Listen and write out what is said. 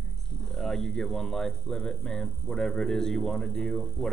You get one life, live it, man. Whatever it is you want to do,